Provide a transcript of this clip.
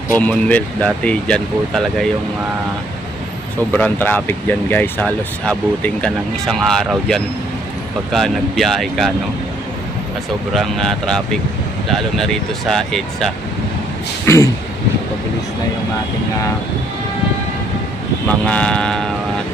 Commonwealth. Dati dyan po talaga yung sobrang traffic dyan guys. Halos abutin ka ng isang araw dyan pagka nagbiyahe ka, no? Sobrang traffic, lalo na rito sa EDSA. Pabilis na yung ating mga